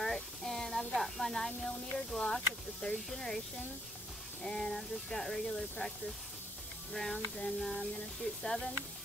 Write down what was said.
And I've got my 9mm Glock. It's the third generation, and I've just got regular practice rounds, and I'm gonna shoot 7.